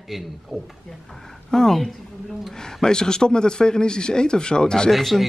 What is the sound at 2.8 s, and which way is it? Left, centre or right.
Speech, centre.